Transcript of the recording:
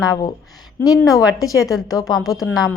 నిన్ను వట్టి చేతులతో పంపుతున్నాము.